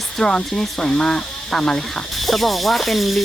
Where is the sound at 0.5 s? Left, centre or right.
Centre.